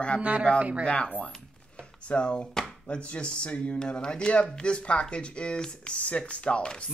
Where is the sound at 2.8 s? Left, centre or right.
Left.